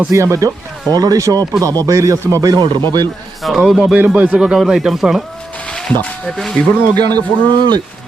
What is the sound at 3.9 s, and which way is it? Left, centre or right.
Speech, right.